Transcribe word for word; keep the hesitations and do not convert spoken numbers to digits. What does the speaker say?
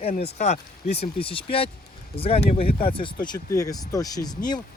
Н С Х вісім тисяч п'ять з ранньою вегетацією сто чотири сто шість днів.